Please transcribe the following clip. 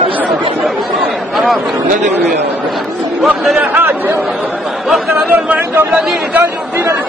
وقت يا حاج، وقت هذول ما عندهم لا دين، يتاجروا بدين.